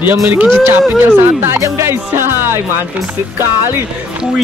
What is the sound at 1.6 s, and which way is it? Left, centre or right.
Music, right.